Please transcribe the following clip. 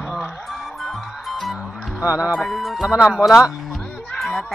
Ah, nangabak. Namanam, wala?